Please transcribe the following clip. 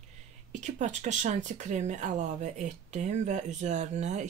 2 paçka şanti kremi əlavə etdim və üzərinə.